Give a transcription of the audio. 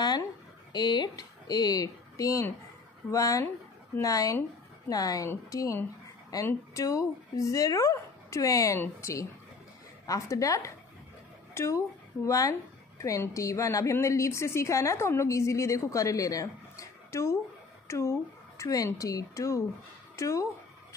1 8 18, 1 9 19 and 2 0 20. After that 2 1 21. अभी हमने leave से सीखा है ना, तो हम लोग इजीली देखो कर ले रहे हैं। 2 2 22, 2।